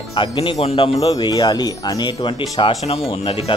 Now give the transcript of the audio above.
అగ్నిగుండంలో వేయాలి అనేటువంటి శాసనము ఉన్నది కదా.